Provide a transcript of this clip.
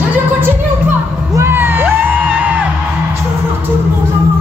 Je continue ou pas? Ouais. Je veux voir tout le monde.